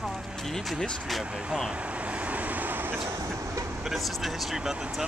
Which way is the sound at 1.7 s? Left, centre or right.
Right.